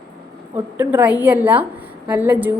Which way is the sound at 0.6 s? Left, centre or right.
Centre.